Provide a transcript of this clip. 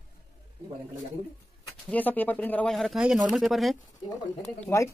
ये सब paper print करा हुआ यहाँ रखा है। ये नॉर्मल पेपर है, वाइट।